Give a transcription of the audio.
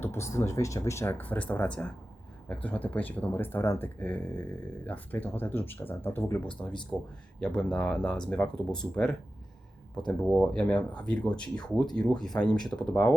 To pozytywność wejścia, wyjścia jak w restauracjach. Jak ktoś ma to pojęcie, wiadomo, restauranty, ja w Clayton Hotel dużo przekazałem, tam to w ogóle było stanowisko, ja byłem na zmywaku, to było super. Potem było, ja miałem wilgoć i chłód i ruch i fajnie mi się to podobało.